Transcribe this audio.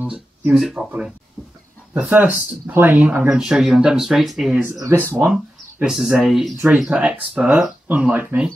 Use it properly. The first plane I'm going to show you and demonstrate is this one. This is a Draper Expert, unlike me.